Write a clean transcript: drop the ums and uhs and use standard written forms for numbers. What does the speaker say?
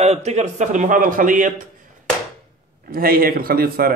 بتقدر تستخدموا هذا الخليط. هي هيك الخليط صار.